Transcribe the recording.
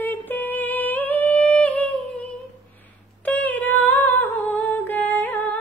ही तेरा हो गया।